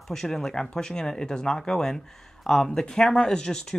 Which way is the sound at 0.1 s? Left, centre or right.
Centre.